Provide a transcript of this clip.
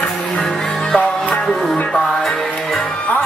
ต้องพูดไป